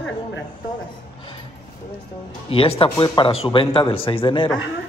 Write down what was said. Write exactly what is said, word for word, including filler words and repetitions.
Alumbran, todas. Todas, todas. Y esta fue para su venta del seis de enero. Ajá.